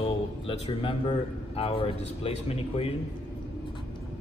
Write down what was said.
So let's remember our displacement equation.